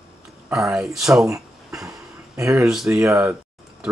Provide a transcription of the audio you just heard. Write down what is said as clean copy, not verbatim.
Alright, so here's the